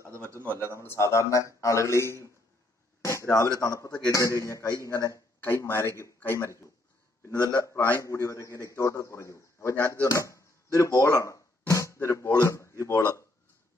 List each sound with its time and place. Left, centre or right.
0.1 s a man's voice: right
0.8 s a man's voice: left
3.0 s a sound: left
3.5 s a man's voice: left
5.7 s a man's voice: left